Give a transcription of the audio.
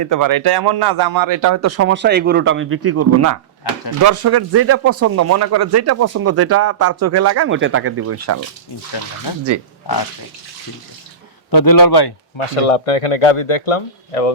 নিতে পারে। এটা এমন না যে আমার এটা হয়তো সমস্যা, এই গরুটা আমি বিক্রি করব না। দর্শকের যেটা পছন্দ মনে করে, যেটা পছন্দ, যেটা তার চোখে লাগে, আমি ওইটা তাকে দিব ইনশাল্লাহ। ইনশাআল্লাহ, না? জি। আচ্ছা, ঠিক আছে। তো দিলওয়ার ভাই, মাশাআল্লাহ, আপনার এখানে গাভী দেখলাম এবং।